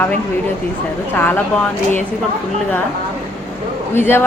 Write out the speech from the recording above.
Video తీశారు. చాలా బాగుంది. ఏసీ కూడా ఫుల్గా. విజయవాడ.